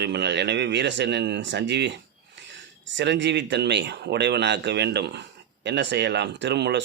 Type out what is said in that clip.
விரும்பினாள். எனவே வீரசேனன் சிரஞ்சீவித்தன்மை உடையவனாக்க வேண்டும். என்ன செய்யலாம்? திருமூலர்.